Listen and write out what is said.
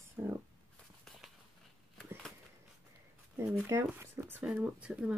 So there we go. So that's where I'm up to at the moment.